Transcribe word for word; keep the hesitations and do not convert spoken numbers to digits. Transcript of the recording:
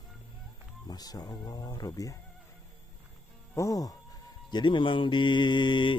Masya Allah, Robi ya. Oh, jadi memang di.